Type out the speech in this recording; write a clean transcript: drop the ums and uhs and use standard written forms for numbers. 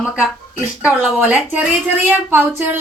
നമുക്ക് ഇഷ്ടമുള്ള പോലെ ചെറിയ ചെറിയ പൗച്ചുകളിൽ.